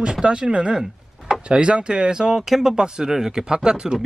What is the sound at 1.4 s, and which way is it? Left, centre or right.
Speech, right.